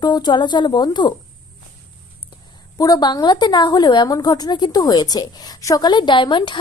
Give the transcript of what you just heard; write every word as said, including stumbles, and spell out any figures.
চলাচল বন্ধ। পুরো বাংলাতে না হলেও এমন ঘটনা কিন্তু হয়েছে। সকালে ডায়মন্ড।